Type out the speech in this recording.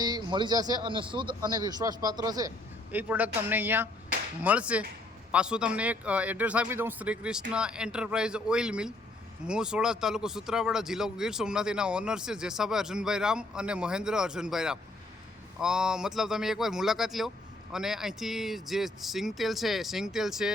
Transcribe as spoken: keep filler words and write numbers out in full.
મળી જશે અને શુદ્ધ અને વિશ્વાસપાત્ર છે એ પ્રોડક્ટ તમને અહીંયા મળશે. પાછું તમને એક એડ્રેસ આપી દઉં: Shri Krishna enterprise oil mill, મુ સોળા, તાલુકો સુત્રાપાડા, જિલ્લો ગીર સોમનાથ. એના ઓનર છે જેસાભાઈ અર્જુનભાઈ રામ અને મહેન્દ્ર અર્જુનભાઈ રામ. અ, મતલબ તમે એકવાર મુલાકાત લો અને અહીંથી જે સિંગ તેલ છે, સિંગ તેલ છે.